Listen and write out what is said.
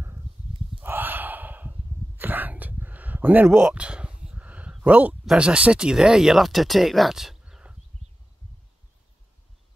Grand. And then what? Well, there's a city there, you'll have to take that.